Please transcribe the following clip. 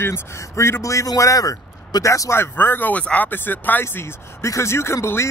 For you to believe in whatever. But that's why Virgo is opposite Pisces, because you can believe